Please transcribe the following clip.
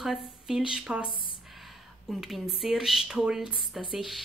Viel Spaß und bin sehr stolz, dass ich